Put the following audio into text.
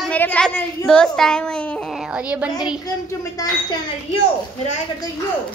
मेरे पास दोस्त आए हुए हैं और ये बंदरी। Welcome to Mitansh channel. यो मेरा आया कर दो यो।